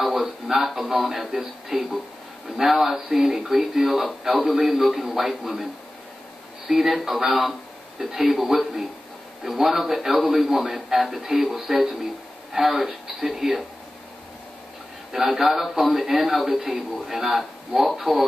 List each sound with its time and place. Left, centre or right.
0.0 s a man's voice: centre
6.7 s a man's voice: centre
15.1 s a man's voice: centre